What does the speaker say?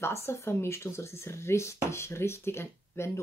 Wasser vermischt und so. Das ist richtig, richtig ein, wenn du